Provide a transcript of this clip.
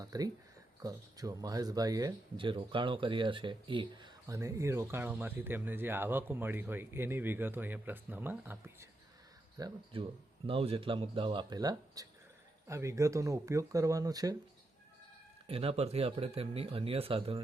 ગણતરી કરો. જો મહેશભાઈએ જે રોકાણો કર્યા છે એ અને એ રોકાણોમાંથી તેમને જે આવકો મળી હોય એની વિગતો અહીંયા પ્રશ્નમાં આપી છે, બરાબર? જુઓ, 9 જેટલા મુદ્દાઓ આપેલા છે. આ વિગતોનો ઉપયોગ કરવાનો છે. એના પરથી આપણે તેમની અન્ય સાધનો.